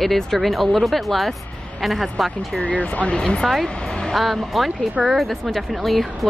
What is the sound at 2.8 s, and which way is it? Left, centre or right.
Speech, left.